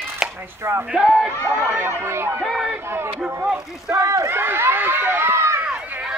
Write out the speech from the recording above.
Nice drop. Come on, Aubrey. You broke. You stay.